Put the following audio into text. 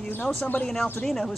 You know somebody in Altadena who's